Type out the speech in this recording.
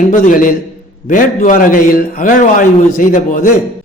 80களில் bad துவாரகையில் அகழ்வாய்வு செய்தபோது.